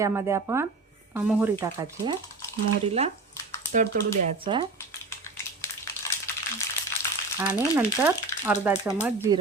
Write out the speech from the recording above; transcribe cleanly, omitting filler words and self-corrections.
यामध्ये आपण मोहरी टाकायची आहे. मोहरीला तडतडू द्यायचं आहे आणि नंतर अर्धा चमच जिरं.